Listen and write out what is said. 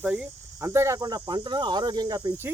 అంతేకాకుండా పంటను ఆరోగ్యంగా పెంచి.